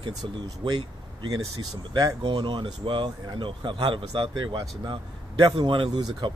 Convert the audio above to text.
To lose weight, you're going to see some of that going on as well. And I know a lot of us out there watching now definitely want to lose a couple.